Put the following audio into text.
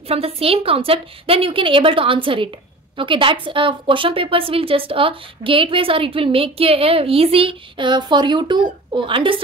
From the same concept, then you can able to answer it. Okay, that's question papers will just gateways, or it will make it easy for you to understand.